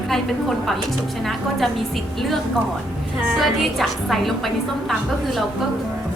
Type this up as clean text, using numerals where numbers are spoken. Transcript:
ใครเป็นคนเป่ายิ่งฉุบชนะก็จะมีสิทธิ์เลือกก่อน เพื่อที่จะใส่ลงไปในส้มตำก็คือเราก็